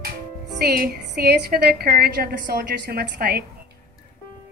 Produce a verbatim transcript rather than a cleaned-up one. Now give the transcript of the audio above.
C. C is for the courage of the soldiers who must fight.